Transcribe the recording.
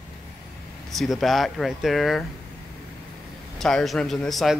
See the back right there. Tires, rims on this side.